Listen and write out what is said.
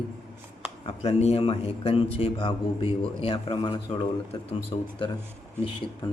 आपला नियम आहे कंचे भागो बेव, याप्रमाणे सोडवलं तर तुमचं उत्तर निश्चितपणे.